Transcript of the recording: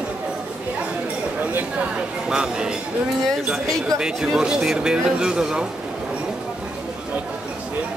Maar nee. Ik heb dat een beetje voor sfeerbeelden zo, dat is al.